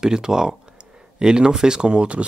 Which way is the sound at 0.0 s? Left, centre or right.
Centre.